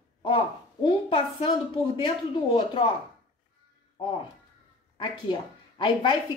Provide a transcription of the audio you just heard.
Ó, um passando por dentro do outro, ó. Ó, aqui, ó. Aí vai ficar.